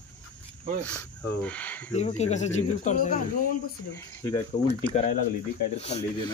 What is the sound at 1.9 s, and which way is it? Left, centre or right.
Speech, left.